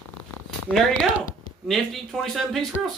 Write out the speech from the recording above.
And there you go. Nifty 27-piece grill set.